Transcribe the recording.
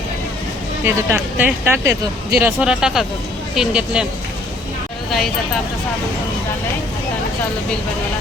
ते जो टाकते टाकते, तो जिरा सोडा टाकायचो. तीन घेतले. गाईज, आता आमचं सामान भरून झालंय. आता आम्ही चाललो बिल बनवायला.